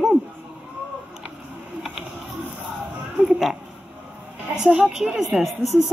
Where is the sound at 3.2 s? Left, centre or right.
Centre.